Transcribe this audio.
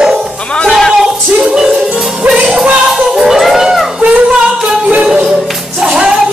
Come on now. We welcome you to have.